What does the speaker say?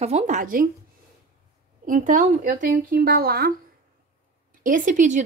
À vontade, hein? Então, eu tenho que embalar esse pedido.